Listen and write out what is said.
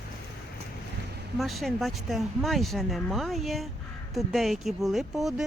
Машин, бачите, майже немає. Тут деякі були поодинокі.